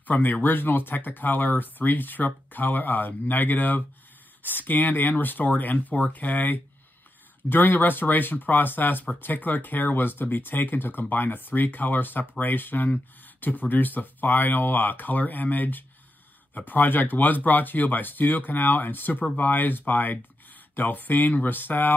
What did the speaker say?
From the original Technicolor 3-strip color negative, scanned and restored in 4K. During the restoration process, particular care was to be taken to combine a three-color separation to produce the final color image. The project was brought to you by StudioCanal and supervised by Delphine Roussel.